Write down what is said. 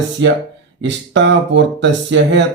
ఇష్టాపూర్తస్య.